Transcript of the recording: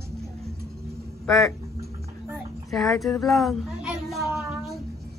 Bert, say hi to the vlog. Hi, vlog.